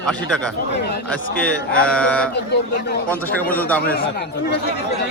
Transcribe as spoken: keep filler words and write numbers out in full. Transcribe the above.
আশি টাকা। আজকে পঞ্চাশ টাকা পর্যন্ত দাম হয়েছে।